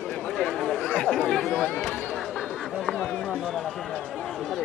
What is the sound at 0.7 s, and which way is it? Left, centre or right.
Chatter, centre.